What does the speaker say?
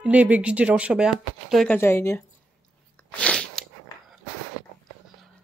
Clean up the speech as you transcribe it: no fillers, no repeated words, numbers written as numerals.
नैबे गिदिराव सोबाय आं जायगा जायैनि।